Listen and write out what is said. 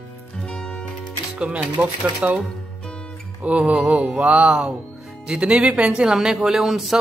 इसको मैं अनबॉक्स करता हूँ। ओहो हो, वाह, जितनी भी पेंसिल हमने खोले उन सब।